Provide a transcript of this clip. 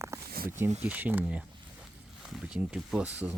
Ботинки ще ні. Ботинки просто.